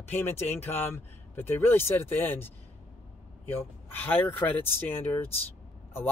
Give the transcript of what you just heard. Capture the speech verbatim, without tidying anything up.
Payment to income, but they really said at the end, you know, higher credit standards, a lot.